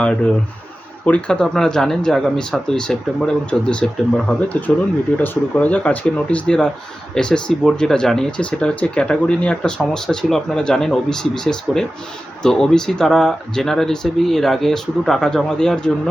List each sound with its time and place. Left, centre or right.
0.0 s speech: centre